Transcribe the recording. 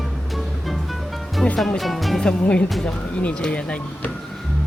Ini sama-sama, ini sama, ini sama. Ini je yang lain.